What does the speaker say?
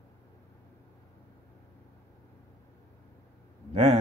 Then